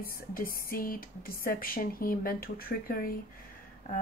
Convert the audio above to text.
Deceit, deception here, mental trickery.